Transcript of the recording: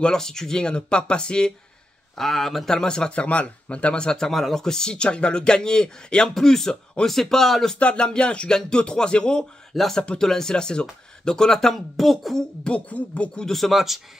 Ou alors si tu viens à ne pas passer, ah, mentalement ça va te faire mal. Mentalement ça va te faire mal. Alors que si tu arrives à le gagner, et en plus, on ne sait pas le stade, l'ambiance, tu gagnes 2-3-0, là ça peut te lancer la saison. Donc on attend beaucoup, beaucoup, beaucoup de ce match.